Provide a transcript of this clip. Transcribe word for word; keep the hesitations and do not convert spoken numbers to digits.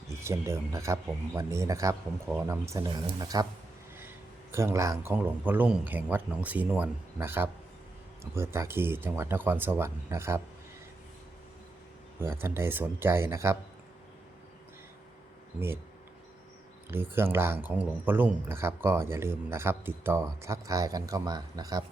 อีกเช่นเดิมนะครับ ผมวันนี้นะครับผมขอนำเสนอนะครับ เครื่องรางของหลวงพ่อลุ่งแห่งวัดหนองสีนวลนะครับ อำเภอตาคีจังหวัดนครสวรรค์นะครับ เผื่อท่านใดสนใจนะครับ มีด หรือเครื่องรางของหลวงพ่อลุ่งนะครับ ก็อย่าลืมนะครับ ติดต่อทักทายกันเข้ามานะครับ